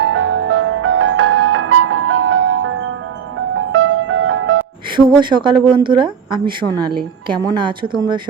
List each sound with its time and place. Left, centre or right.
0.0 s music: right
4.9 s a woman's voice: centre